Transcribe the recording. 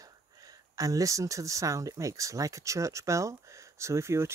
And listen to the sound it makes, like a church bell. So if you were to